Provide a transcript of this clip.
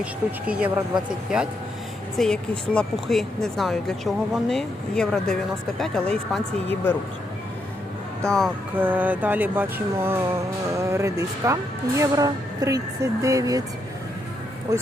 Штучки євро 25. Це якісь лапухи, не знаю, для чого вони. Євро 95, але іспанці її беруть. Так, далі бачимо редиска євро 39. Ось.